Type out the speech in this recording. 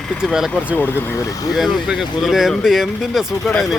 വില കുറച്ച് കൊടുക്കുന്നു ഇവര്. ഇത് എന്തിന്റെ സുഖമാണ്?